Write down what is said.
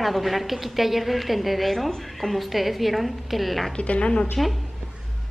Para doblar que quité ayer del tendedero, como ustedes vieron que la quité en la noche.